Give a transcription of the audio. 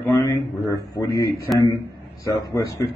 Plumbing. We're at 4810 Southwest